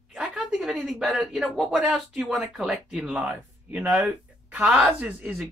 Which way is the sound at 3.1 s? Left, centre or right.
Right.